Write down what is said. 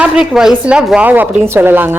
Fabric வைஸில் wow அப்படின்னு சொல்லலாங்க.